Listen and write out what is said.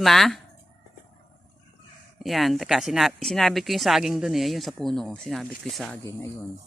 Ma? Yan, teka, sinabit ko yung saging dun eh. Ayun sa puno. Oh. Sinabit ko yung saging. Ayun.